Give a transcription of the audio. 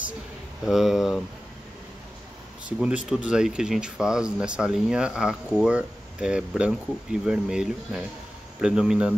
Segundo estudos aí que a gente faz nessa linha, a cor é branco e vermelho, né? Predominando.